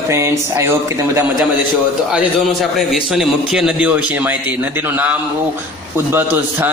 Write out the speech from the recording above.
Friends, I hope કે તમે બધા મજામાં જશો. તો આજે જોવાનું છે આપણે વિશ્વની મુખ્ય નદીઓ વિશેની માહિતી, નદીનું નામ, ઉદ્ભવતું સ્થાન.